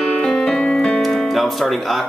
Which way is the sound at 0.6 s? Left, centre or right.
Centre.